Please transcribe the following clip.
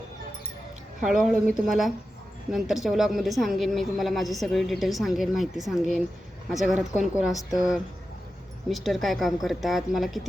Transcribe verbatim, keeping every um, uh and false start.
हळूहळू मी तुम्हाला नंतरच्या व्लॉगमध्ये सांगेन, मी तुम्हाला माझी सगळी डिटेल सांगेन, माहिती सांगेन. माझ्या घरात कोण कोण असतं, मिस्टर काय काम करतात, मला किती.